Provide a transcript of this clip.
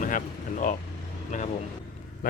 นะครับหันออกนะครับผม